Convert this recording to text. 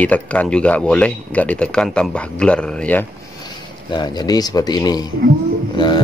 Ditekan juga boleh, nggak ditekan tambah glare ya. Nah, jadi seperti ini. Nah,